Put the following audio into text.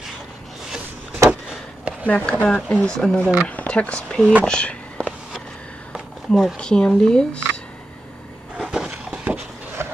Back of that is another text page. More candies.